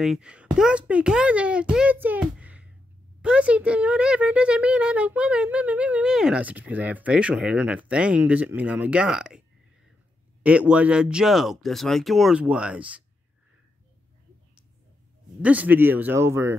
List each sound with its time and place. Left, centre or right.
0.0 s a child's voice: centre
10.4 s a child's voice: centre
15.4 s a man's voice: centre